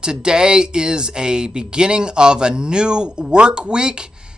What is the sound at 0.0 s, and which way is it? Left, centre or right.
Speech, centre.